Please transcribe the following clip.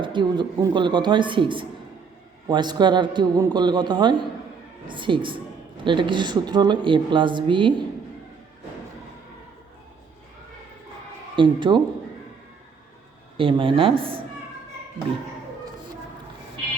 Q গুণ করলে কত হয়? Six. Y square আর কিউ গুণ করলে কত হয়? সিক্স। তাহলে এটা কিছু সূত্র হলো a plus b into a minus b।